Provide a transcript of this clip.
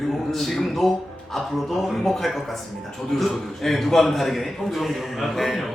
그리고 지금도 앞으로도 행복할 것 같습니다. 저도요, 저도요. 네, 누구와는 다르게. 형도 형도 형도. 아, 그럼요.